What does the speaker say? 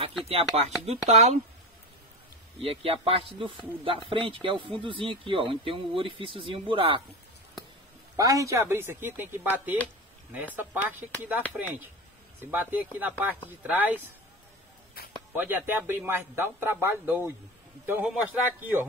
Aqui tem a parte do talo e aqui a parte da frente, que é o fundozinho aqui, ó, onde tem um orifíciozinho, um buraco. Para a gente abrir isso aqui, tem que bater nessa parte aqui da frente. Se bater aqui na parte de trás, pode até abrir, mas dá um trabalho doido. Então eu vou mostrar aqui, ó.